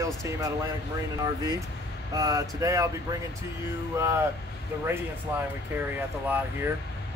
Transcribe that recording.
Sales team at Atlantic Marine and RV. Today I'll be bringing to you the Radiance line we carry at the lot here.